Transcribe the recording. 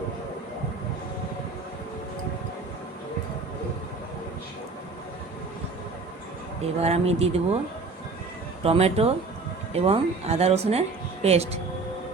এবার আমি দিয়ে দেবো টমেটো এবং আদা রসুনের পেস্ট।